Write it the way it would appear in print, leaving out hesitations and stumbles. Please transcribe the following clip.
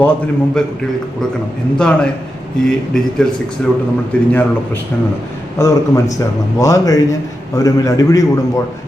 വിവാഹത്തിന് മുമ്പേ കുട്ടികൾക്ക് കൊടുക്കണം. എന്താണ് ഈ ഡിജിറ്റൽ സെക്സിലോട്ട് നമ്മൾ തിരിഞ്ഞാലുള്ള പ്രശ്നങ്ങൾ, അതവർക്ക് മനസ്സിലാക്കണം. വിവാഹം കഴിഞ്ഞ് അവർ തമ്മിൽ അടിപിടി കൂടുമ്പോൾ